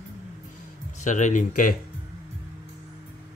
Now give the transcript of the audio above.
Series liền kề.